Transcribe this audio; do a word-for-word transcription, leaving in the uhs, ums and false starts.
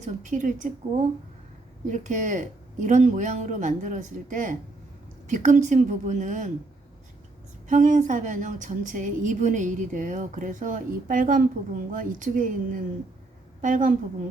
좀 P를 찍고 이렇게 이런 모양으로 만들었을 때 빗금친 부분은 평행사변형 전체의 이분의 일이 돼요. 그래서 이 빨간 부분과 이쪽에 있는 빨간 부분.